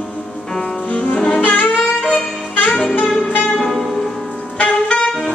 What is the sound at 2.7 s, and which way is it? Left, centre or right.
Saxophone, centre.